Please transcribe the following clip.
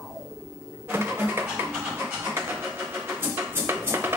(no speech)